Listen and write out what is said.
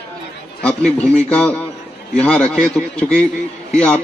अपनी भूमिका यहाँ रखे, तो चूंकि ये आप।